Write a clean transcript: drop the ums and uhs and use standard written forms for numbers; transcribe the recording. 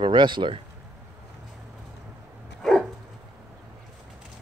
A wrestler.